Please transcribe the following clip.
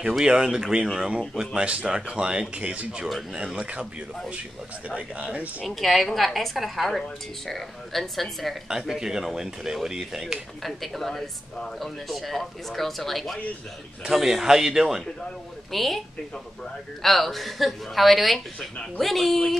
Here we are in the green room with my star client, Casey Jordan, and look how beautiful she looks today, guys. Thank you. I just got a Howard t-shirt, uncensored. I think you're going to win today. What do you think? I think I'm gonna just own this shit. These girls are like... Tell me, how you doing? Me? Oh, how am I doing? Winning!